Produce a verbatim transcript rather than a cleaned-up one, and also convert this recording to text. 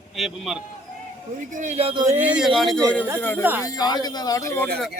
അയ്യപ്പന്മാർക്ക്. ഒരിക്കലും ഇല്ലാത്ത ഒരു രീതിയെ കാണിക്കുന്ന ഒരു ഇതിനാണ് ഈ കാണിക്കുന്ന നടു റോഡിൽ.